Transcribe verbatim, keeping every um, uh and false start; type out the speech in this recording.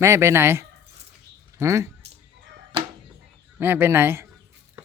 แม่ไปไหน หืม แม่ไปไหน?